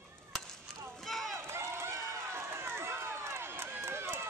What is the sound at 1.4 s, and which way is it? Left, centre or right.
Run, right.